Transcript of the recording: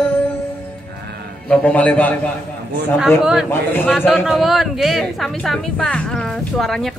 Nopo malih, Pak? Sampun, matur nuwun nggih, sami-sami, Pak. Suaranya.